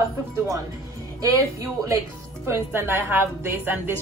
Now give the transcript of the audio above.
51. If you like, for instance, I have this and this.